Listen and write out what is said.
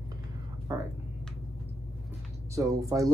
All right. So if I